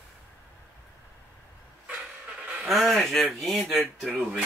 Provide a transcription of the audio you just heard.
Ah, je viens de le trouver.